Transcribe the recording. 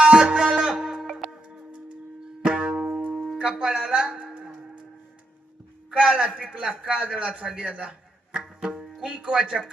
काजळ कपाळाला काळा टिकला, काजळाचा लिहिला, कुंकवाच्या.